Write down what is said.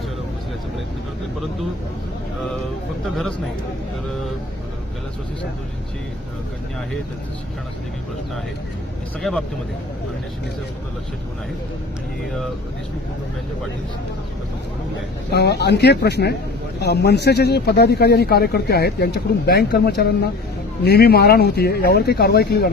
उपसण्याचा प्रयत्न करतोय, परंतु फक्त घरच नाही तर कैलासवासी संतोषजींची कन्या आहे, त्यांचं शिक्षणाचा देखील प्रश्न आहे. या सगळ्या बाबतीमध्ये माननीय शिंदे साहेब स्वतः लक्ष ठेवून आहेत आणि देशमुख कुटुंबियांच्या पाठीशी शिंदे साहेब स्वतः संपूर्ण उभे आहेत. आणखी एक प्रश्न आहे. मनसेचे जे पदाधिकारी आणि कार्यकर्ते आहेत, यांच्याकडून बँक कर्मचाऱ्यांना नेहमी मारहाण होतीये, यावर काही कारवाई केली जाणार?